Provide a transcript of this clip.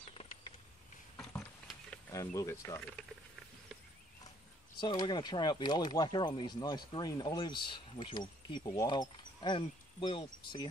And we'll get started. So we're going to try out the Olive Wacker on these nice green olives, which will keep a while, and we'll see